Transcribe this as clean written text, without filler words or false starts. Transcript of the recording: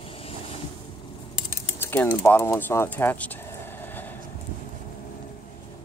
Again, the bottom one's not attached.